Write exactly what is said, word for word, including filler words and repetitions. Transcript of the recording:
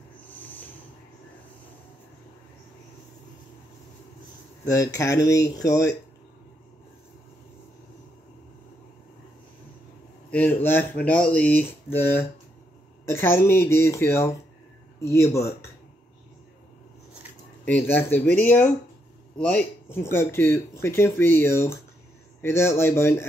The Academy chart. And last but not least, the Academy Digital Yearbook. And that's the video. Like, subscribe to Christian Videos, hit that like button.